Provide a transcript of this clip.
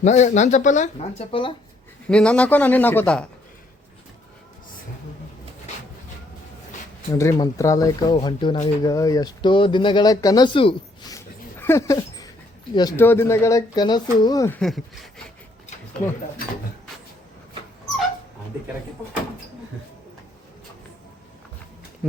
ನನ್ನ ಚಪ್ಪಲ. ನಾನ್ ಚಪ್ಪಲ. ನೀ ನನ್ನ ಹಾಕೋ, ನಾನು ನಿನ್ನ ಹಾಕೋತಾ. ನೋಡ್ರಿ, ಮಂತ್ರಾಲಯಕ್ಕೆ ಹೊಂಟಿವಿ ನಾವೀಗ. ಎಷ್ಟೋ ದಿನಗಳ ಕನಸು, ಎಷ್ಟೋ ದಿನಗಳ ಕನಸು. ಆಂಟಿ.